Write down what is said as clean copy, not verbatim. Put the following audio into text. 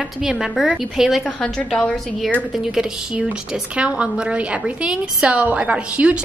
Up to be a member, you pay like $100 a year, but then you get a huge discount on literally everything. So I got a huge